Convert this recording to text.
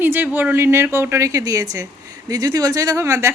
নিজেই বোরোলিনের কৌটো রেখে দিয়েছে। দিয়ে জুথি বলছে, দেখো।